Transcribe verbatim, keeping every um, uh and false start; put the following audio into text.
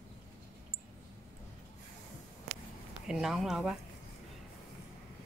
เห็นน้องเราปะ?